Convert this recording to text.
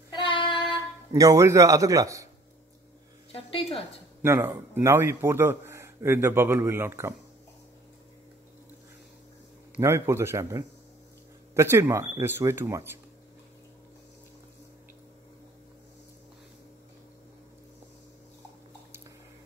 Ta-da! No, where is the other glass? চারটেই তো আছে। No. Now you pour the bubble will not come. Now you pour the champagne. That's it, ma. It's way too much.